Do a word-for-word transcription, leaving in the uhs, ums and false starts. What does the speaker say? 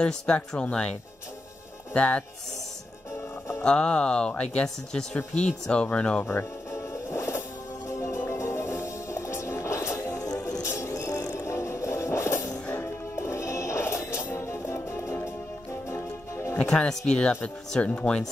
Spectral Knight. That's... Oh, I guess it just repeats over and over. I kind of speed it up at certain points.